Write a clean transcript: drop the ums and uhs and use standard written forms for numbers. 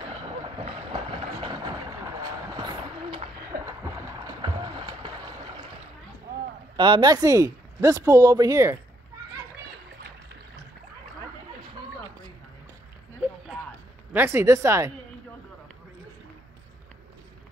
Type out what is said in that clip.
Maxie, this pool over here. Maxie, this side.